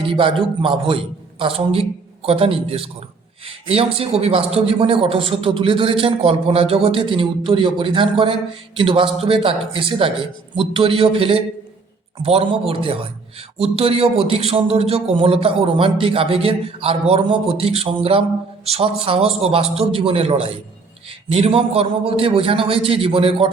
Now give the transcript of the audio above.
বাজুক মাভৈ, প্রাসঙ্গিকতা নির্দেশ করো। এই অংশে কবি বাস্তব জীবনে কঠোর সত্য তুলে ধরেছেন। কল্পনা জগতে তিনি উত্তরীয় পরিধান করেন, কিন্তু বাস্তবে তাকে এসে তাকে উত্তরীয় ফেলে বর্ম পড়তে হয়। উত্তরীয় প্রতীক সৌন্দর্য, কোমলতা ও রোমান্টিক আবেগের, আর বর্ম প্রতীক সংগ্রাম, সৎ সাহস ও বাস্তব জীবনের লড়াই। নির্মম কর্ম বলতে বোঝানো হয়েছে জীবনের।